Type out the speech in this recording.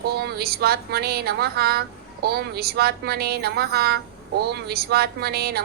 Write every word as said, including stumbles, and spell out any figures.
ॐ विश्वात्मने नमः. ॐ विश्वात्मने नमः. ॐ विश्वात्मने.